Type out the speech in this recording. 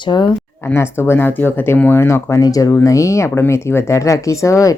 આ નાસ્તો બનાવતી વખતે મોયણ નાખવાની જરૂર નહીં, આપણે મેથી વધારે રાખી છે.